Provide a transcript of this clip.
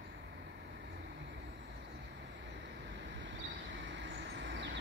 (no speech)